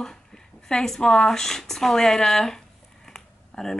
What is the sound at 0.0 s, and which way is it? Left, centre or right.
Speech, centre.